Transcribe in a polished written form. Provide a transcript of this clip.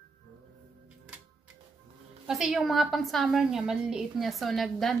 Kasi yung mga pang summer niya, maliliit niya. So, nagdan.